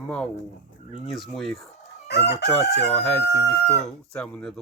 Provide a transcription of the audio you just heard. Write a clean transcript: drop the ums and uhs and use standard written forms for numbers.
Мав мені з моїх домочадців, агентів ніхто в цьому не допомагав.